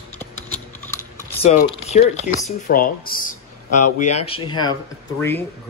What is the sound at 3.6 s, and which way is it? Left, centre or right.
Speech, left.